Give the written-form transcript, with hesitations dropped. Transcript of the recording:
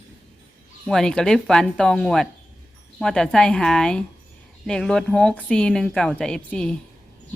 งวดนี้ก็เลยฝันต่องวด มอเตอร์ไซค์หาย เลขรถ6419จ้ะ FC.